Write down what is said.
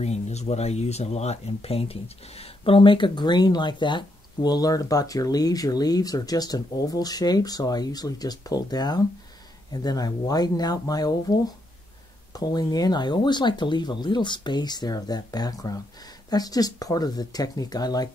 Green is what I use a lot in paintings. But I'll make a green like that. We'll learn about your leaves. Your leaves are just an oval shape, so I usually just pull down and then I widen out my oval, pulling in. I always like to leave a little space there of that background. That's just part of the technique I like.